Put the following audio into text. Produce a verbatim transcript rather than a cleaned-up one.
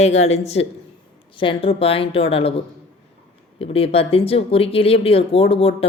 கால் inch centre பாயிண்ட்டோட அளவு. இப்படி பத்து இன்ச்சு குறுக்கிலேயே இப்படி ஒரு கோடு போட்டோம்.